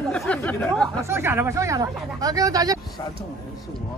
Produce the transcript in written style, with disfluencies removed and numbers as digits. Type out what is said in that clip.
少下点吧，少下点。啊，给大家。山东人是我。